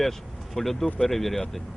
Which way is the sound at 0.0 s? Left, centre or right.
Centre.